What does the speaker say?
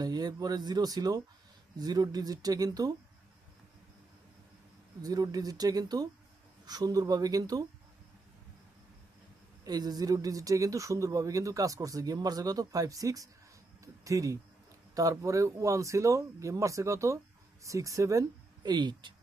এরপরে জিরো ছিল, জিরো ডিজিটটা কিন্তু সুন্দরভাবে কিন্তু, এই যে জিরো ডিজিটটা কিন্তু সুন্দরভাবে কিন্তু কাজ করছে। গেম মারছে কত? 5 6 3। তারপরে ওয়ান ছিল, গেম মারছে কত? 6 7 8।